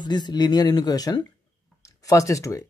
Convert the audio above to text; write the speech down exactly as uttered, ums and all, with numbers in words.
This linear inequation fastest way.